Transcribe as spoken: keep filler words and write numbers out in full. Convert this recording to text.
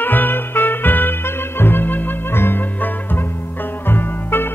(no speech)